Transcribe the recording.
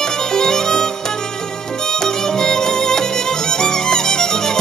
(no speech)